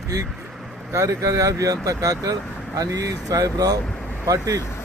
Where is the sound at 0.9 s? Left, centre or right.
Right.